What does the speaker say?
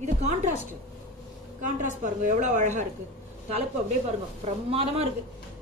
இது கான்ட்ராஸ்ட் பாருங்க எவ்வளவு அழகா இருக்கு. தலைப்பு அப்படியே பாருங்க பிரமாதமா இருக்கு.